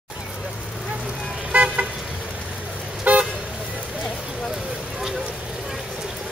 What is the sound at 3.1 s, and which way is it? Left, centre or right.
Vehicle, right.